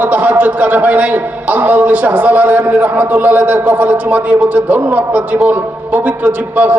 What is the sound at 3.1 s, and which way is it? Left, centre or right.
A man's voice, right.